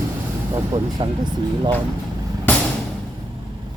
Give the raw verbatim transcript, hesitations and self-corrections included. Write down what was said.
ก็ขนสังกะสีล้อม